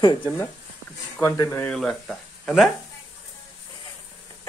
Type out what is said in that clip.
ওই জন্য কন্টেন্ট হয়ে গেল একটা, হ্যাঁ না?